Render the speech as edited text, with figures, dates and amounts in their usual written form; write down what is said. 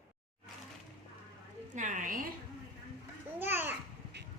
ไหน ได้อะ